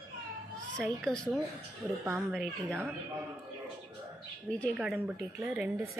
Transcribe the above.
சைக்கஸும் ஒரு bomb variety தான். Vijay garden புட்டிக்கில் ரெண்டு.